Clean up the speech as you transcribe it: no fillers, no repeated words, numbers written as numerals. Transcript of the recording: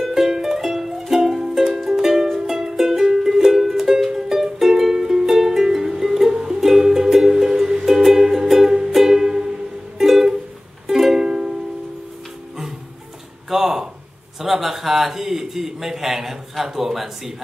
ก็สำหรับราคาที่ไม่แพงนะครับค่าตัวประมาณ